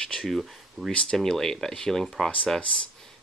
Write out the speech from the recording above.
To restimulate that healing process.